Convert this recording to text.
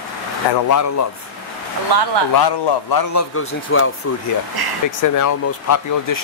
And a lot of love. A lot of love. A lot of love. A lot of love goes into our food here. Makes them our most popular dish.